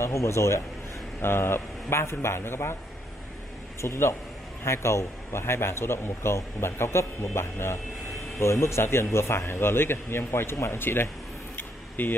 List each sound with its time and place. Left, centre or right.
0.0 s a man's voice: left
1.2 s a man's voice: left
3.8 s a man's voice: left
11.5 s a sound: left